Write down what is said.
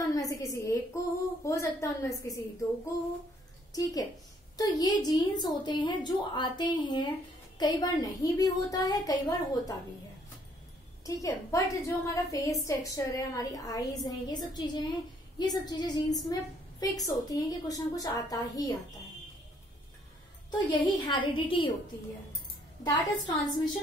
उनमें से किसी एक को हो सकता है उनमें से किसी दो को हो, ठीक है। तो ये जीन्स होते हैं जो आते हैं, कई बार नहीं भी होता है, कई बार होता भी है, ठीक है। बट जो हमारा फेस टेक्सचर है, हमारी आईज हैं, ये सब चीजें हैं, ये सब चीजें जीन्स में फिक्स होती हैं कि कुछ ना कुछ आता ही आता है। तो यही हेरिडिटी होती है, that is transmission.